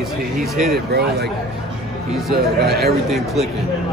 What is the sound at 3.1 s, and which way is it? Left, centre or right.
Speech, centre.